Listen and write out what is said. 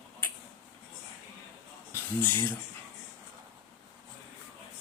0.